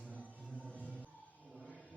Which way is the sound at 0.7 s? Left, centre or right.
Left.